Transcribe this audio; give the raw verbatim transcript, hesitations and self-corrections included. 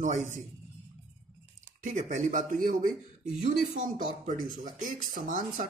Noisy. ठीक है, पहली बात तो ये हो गई, uniform torque produce होगा, एक समान सा।